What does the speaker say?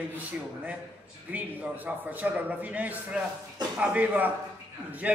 Televisione, Grillo, affacciato alla finestra, aveva in